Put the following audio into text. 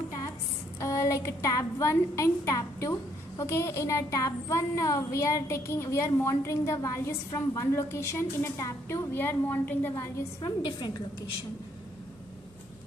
Tabs like tab 1 and tab 2. Okay, in a tab 1 we are monitoring the values from one location. In a tab 2 we are monitoring the values from different location.